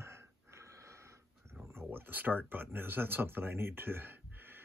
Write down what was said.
I don't know what the start button is. That's something I need to